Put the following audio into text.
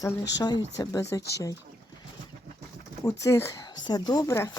Залишаються без очей. У цих все добре.